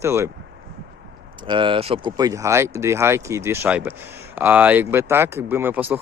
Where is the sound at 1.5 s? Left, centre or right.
Right.